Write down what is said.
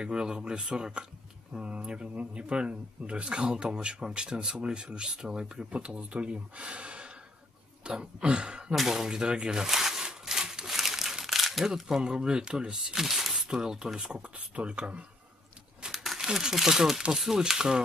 Я говорил рублей 40. Неправильно, да я сказал, он там вообще, по-моему, 14 рублей всего лишь стоил, я перепутал с другим там набором гидрогеля. Этот, по-моему, рублей то ли 70 стоил, то ли сколько-то столько. Так что такая вот посылочка.